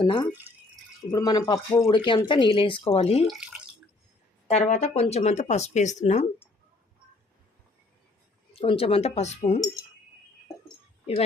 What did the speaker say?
ఇప్పుడు మనం పప్పు ఉడికేంత నీళ్ళు వేసుకోవాలి. తర్వాత కొంచెం అంత పసుపు వేస్తున్నాం. కొంచెం అంత పసుపు.